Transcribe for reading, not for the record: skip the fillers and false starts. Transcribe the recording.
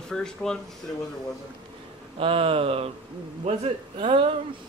First one? Said it was or wasn't. Was it?